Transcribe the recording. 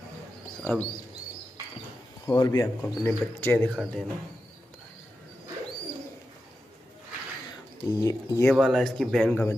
अब और भी आपको अपने बच्चे दिखाते हैं ना। ये वाला इसकी बहन का बच्चा।